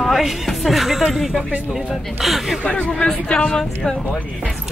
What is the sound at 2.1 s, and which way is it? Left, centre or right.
Speech, centre.